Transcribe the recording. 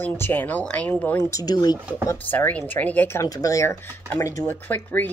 Channel. I am going to do a, oops, sorry, I'm trying to get comfortable here. I'm going to do a quick reading.